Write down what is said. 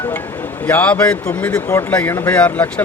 59 కోట్ల 86 లక్షల.